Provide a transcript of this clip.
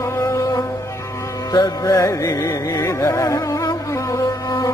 ததரீன.